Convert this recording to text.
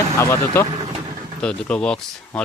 আপাতত। তো দুটো বক্স।